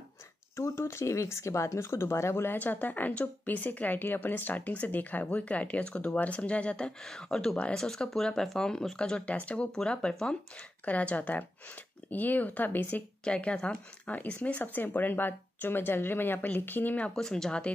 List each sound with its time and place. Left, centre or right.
0.6 s speech: left
7.0 s speech: centre; by 9.7 s left
9.8 s speech: centre
10.9 s speech: left
13.2 s speech: left
14.6 s speech: left
17.1 s speech: centre